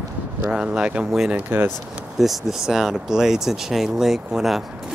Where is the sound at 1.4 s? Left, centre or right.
Right.